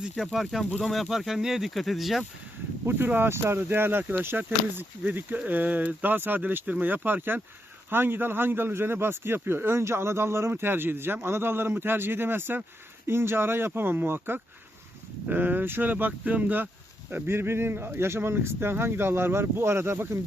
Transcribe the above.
Yaparken, budama yaparken neye dikkat edeceğim? Bu tür ağaçlarda değerli arkadaşlar temizlik ve dal sadeleştirme yaparken hangi dal hangi dalın üzerine baskı yapıyor? Önce ana dallarımı tercih edeceğim. Ana dallarımı tercih edemezsem ince ara yapamam muhakkak. Şöyle baktığımda birbirinin yaşamanı kısıtlayan hangi dallar var? Bu arada bakın.